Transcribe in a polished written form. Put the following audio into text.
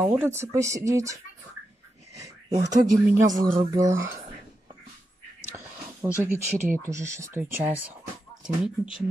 Улице посидеть. И в итоге меня вырубило. Уже вечереет, уже шестой час. Темнеть начинает.